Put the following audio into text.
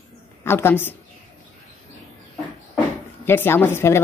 Outcomes. Let's see how much is favorable.